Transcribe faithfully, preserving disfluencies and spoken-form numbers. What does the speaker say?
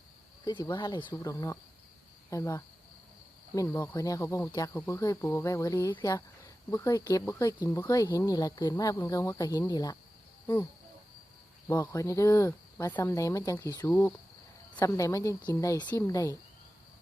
คือสิบ่ทันได้สุกดอกเนาะ แม่นบ่ แม่นบอกข่อยแน่เขาบ่รู้จักเขาบ่เคยปลูกแบล็คเบอร์รี่เทื่อบ่เคยเก็บบ่เคยกินบ่เคยเห็นนี่ล่ะเกิดมาเพิ่งก็หัวก็เห็นนี่ล่ะอือ บอกข่อยแหน่เด้อว่าส่ำใดมันจังสิสุก ส่ำใดมันจังกินได้ซิมได้